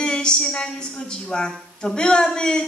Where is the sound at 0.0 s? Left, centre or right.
Centre.